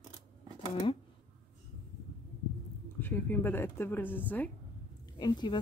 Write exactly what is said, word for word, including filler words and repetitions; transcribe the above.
تمام. شايفين بدأت تبرز إزاي؟ انتي بس.